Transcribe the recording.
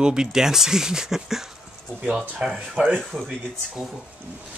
We'll be dancing. We'll be all tired when we get school.